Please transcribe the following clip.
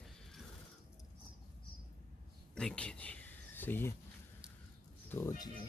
देखिए जी, सही है। तो जी।